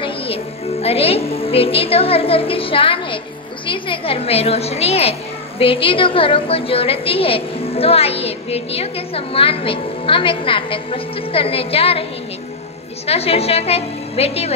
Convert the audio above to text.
नहीं है। अरे बेटी तो हर घर की शान है, उसी से घर में रोशनी है। बेटी तो घरों को जोड़ती है। तो आइए बेटियों के सम्मान में हम एक नाटक प्रस्तुत करने जा रहे हैं, जिसका शीर्षक है बेटी।